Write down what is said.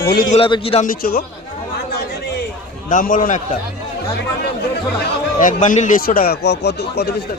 হলুদ গোলাপের কি দাম দিচ্ছ গো? দাম বলো না একটা। এক বান্ডিল 150 টাকা। কত কত পিস?